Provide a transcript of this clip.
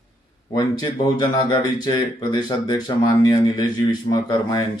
वंचित बहुजन आघाडीचे प्रदेशाध्यक्ष माननीय निलेशजी विश्वकर्मा यांच्या.